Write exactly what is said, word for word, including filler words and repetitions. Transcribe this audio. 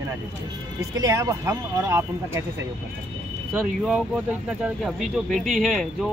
इसके लिए अब हम और आप उनका कैसे सहयोग कर सकते हैं? सर, युवाओं को तो इतना चाहिए कि अभी जो बेटी है जो।